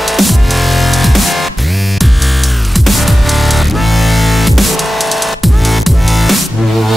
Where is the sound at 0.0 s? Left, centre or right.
Centre.